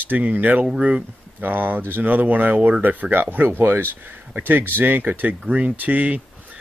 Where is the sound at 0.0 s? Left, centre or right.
Right.